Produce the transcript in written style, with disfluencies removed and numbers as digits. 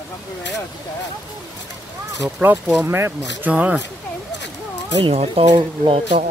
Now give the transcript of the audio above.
Tshuav 400 mev mam txog. Peb nyuam tau los tau.